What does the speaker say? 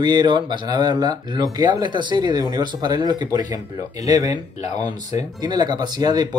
Vieron, vayan a verla. Lo que habla esta serie de universos paralelos es que, por ejemplo, Eleven, la 11, tiene la capacidad de